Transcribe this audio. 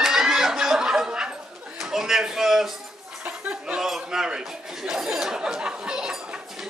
On their first night of marriage.